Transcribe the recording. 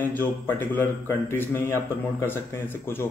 जो particular countries में ही आप प्रमोट कर सकते हैं, जैसे कुछ।